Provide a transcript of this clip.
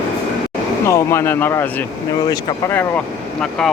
Ну, а у мене наразі невеличка перерва на каву.